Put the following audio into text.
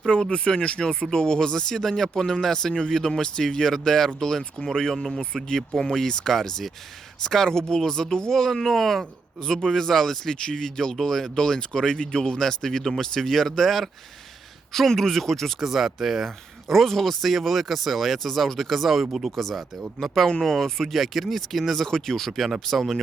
З приводу сьогоднішнього судового засідання по невнесенню відомостей в ЄРДР в Долинському районному суді по моїй скарзі. Скаргу було задоволено, зобов'язали слідчий відділ Долинського райвідділу внести відомості в ЄРДР. Що вам, друзі, хочу сказати? Розголос — це є велика сила, я це завжди казав і буду казати. От, напевно, суддя Кірніцький не захотів, щоб я написав на нього.